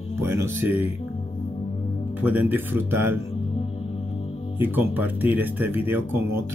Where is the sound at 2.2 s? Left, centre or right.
Centre.